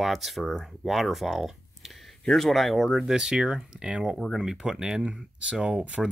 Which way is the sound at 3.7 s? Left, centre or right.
Right.